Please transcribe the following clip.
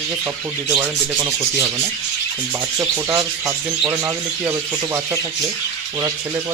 সব ফুড দিতে পারেন, দিলে কোনো ক্ষতি হবে না। কিন্তু বাচ্চা ফোটার 7 দিন পরে না দিলে কী হবে, ছোটো বাচ্চা থাকলে ওরা খেলে পরে।